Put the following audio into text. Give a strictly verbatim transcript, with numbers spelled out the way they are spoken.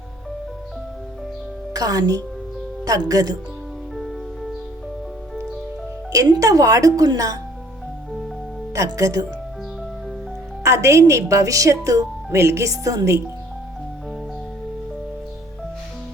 కానీ తగ్గదు. ఎంత వాడుకున్నా తగ్గదు. అదే నీ భవిష్యత్తు వెలిగిస్తుంది.